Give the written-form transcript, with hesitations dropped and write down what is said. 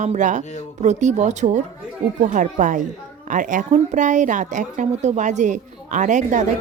আমরা প্রতি বছর উপহার পাই। আর এখন প্রায় রাত 1টা মতো বাজে। আর এক দাদা।